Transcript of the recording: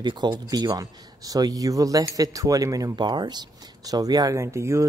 Be called B1. So you will left with two aluminum bars. So we are going to use